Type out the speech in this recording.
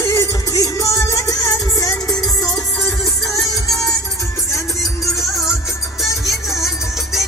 İhmal eden sendin, son sözü söylen sendin, bırakıp da giden.